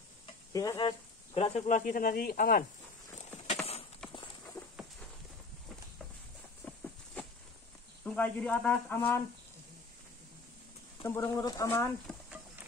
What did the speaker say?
GSS, gerak sirkulasi sensasi aman. Tungkai kiri atas aman. Tempurung lutut aman.